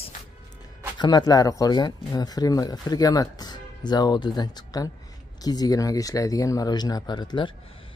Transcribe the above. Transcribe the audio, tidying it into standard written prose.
Qimmatlari qolgan Frigomat zavodidan chiqqan 220 ga ishlaydigan мороженое apparatlar.